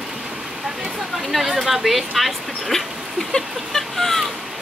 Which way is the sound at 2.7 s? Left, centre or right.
Centre.